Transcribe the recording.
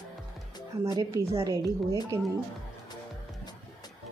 हमारे pizza ready हुए कि नहीं।